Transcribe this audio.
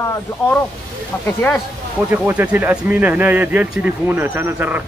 الاورو ما لقيتيهاش. خوتي خواتاتي الاثمنه هنايا ديال التليفونات أنا.